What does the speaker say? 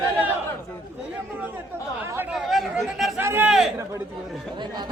2.5 సారి.